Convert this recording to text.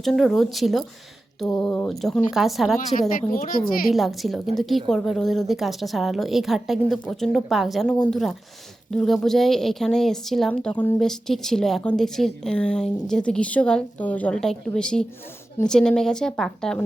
প্রচণ্ড রোদ ছিল, তো যখন কাজ সারাচ্ছিল তখন কিন্তু খুব রোদই লাগছিল, কিন্তু কী করবে, রোদে রোদে কাজটা সারালো। এই ঘাটটা কিন্তু প্রচণ্ড পাক জানো বন্ধুরা। দুর্গাপূজায় এখানে এসেছিলাম তখন বেশ ঠিক ছিল, এখন দেখছি যেহেতু গ্রীষ্মকাল তো জলটা একটু বেশি নিচে নেমে গেছে, পাকটা।